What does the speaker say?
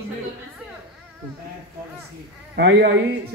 Adormeceu. Aí.